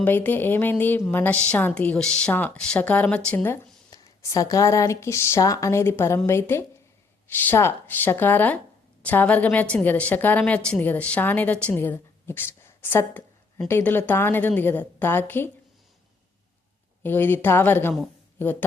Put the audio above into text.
అయితే ఏమైంది? మనశ్శాంతి. ఇగో షకారం వచ్చిందా? సకారానికి ష అనేది పరంబైతే ష షకార చావర్గమే వచ్చింది కదా, షకారమే వచ్చింది కదా, ష అనేది వచ్చింది కదా. నెక్స్ట్ సత్ అంటే ఇందులో తా అనేది ఉంది కదా, తాకి ఇగో ఇది తావర్గము, ఇగో.